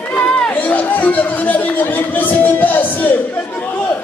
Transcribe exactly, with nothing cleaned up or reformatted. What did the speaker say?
Il y a eu un coup d'adrénaline et mais c'était pas assez.